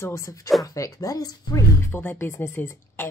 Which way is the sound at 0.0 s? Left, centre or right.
Left.